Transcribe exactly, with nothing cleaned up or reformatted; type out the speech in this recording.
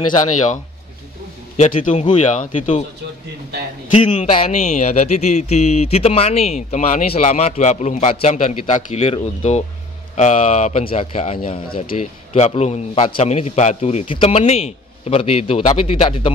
Sana ya. Ya ditunggu ya, ditu Dinteni. Dinteni ya. Jadi di, di, ditemani, temani selama dua puluh empat jam dan kita gilir untuk eh, penjagaannya. Jadi dua puluh empat jam ini dibaturi, ditemani seperti itu, tapi tidak ditemani.